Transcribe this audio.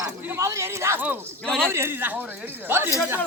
என் வவுறு எரியுதா? என் வவுறு எரியுதா? வவுறு எரியுதா?